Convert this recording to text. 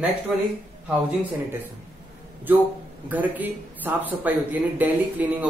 Next one is housing sanitation. जो घर की साफ सफाई होती है, यानी डेली क्लीनिंग।